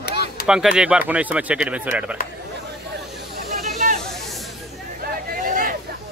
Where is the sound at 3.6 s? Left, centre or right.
Right.